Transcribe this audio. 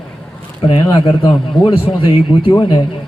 પણ એના કરતાં મૂળ શું છે એ ગોત્યું હોય ને.